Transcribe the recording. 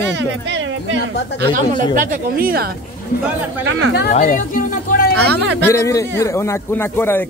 Espérame, espérame. Hagámosle el plato de comida. Pero yo quiero una cora de gallina. Mire, mire, mire, una cora de